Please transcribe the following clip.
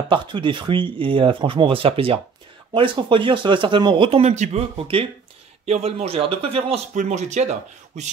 Partout des fruits et franchement on va se faire plaisir. On laisse refroidir, ça va certainement retomber un petit peu, ok? Et on va le manger. Alors de préférence, vous pouvez le manger tiède, ou si